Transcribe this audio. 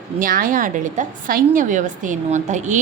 ನ್ಯಾಯಾಡಳಿತ, ಸೈನ್ಯ ವ್ಯವಸ್ಥೆ ಎನ್ನುವಂತಹ.